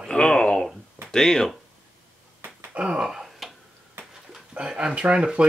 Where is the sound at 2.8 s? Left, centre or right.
Right.